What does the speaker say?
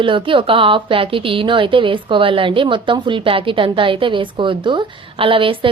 ఇందులోకి ఒక half packet Eno అయితే వేసుకోవాలండి. మొత్తం ఫుల్ ప్యాకెట్ అంతా అయితే వేసుకోవద్దు. అలా వేస్తే